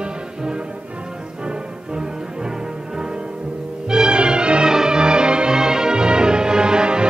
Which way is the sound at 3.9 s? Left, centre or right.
Right.